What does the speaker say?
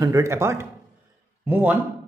100 apart. Move on.